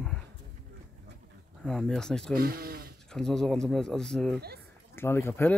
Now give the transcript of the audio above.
Ja, mehr ist nicht drin. Ich kann es nur so ranzoomen, das ist eine kleine Kapelle.